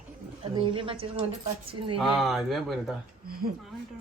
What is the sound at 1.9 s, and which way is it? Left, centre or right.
Speech, centre.